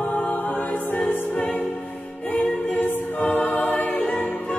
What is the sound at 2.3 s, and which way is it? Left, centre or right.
A capella, left.